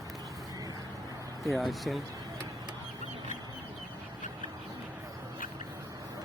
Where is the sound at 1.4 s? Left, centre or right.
Centre.